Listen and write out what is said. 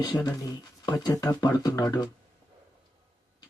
చేశానని పశ్చాత్తాపడుతున్నాడు.